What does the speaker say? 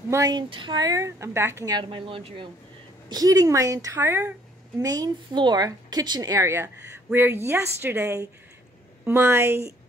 My entire, I'm backing out of my laundry room, heating my entire main floor kitchen area, where yesterday my